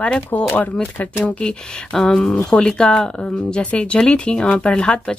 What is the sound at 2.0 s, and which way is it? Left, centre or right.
Speech, centre.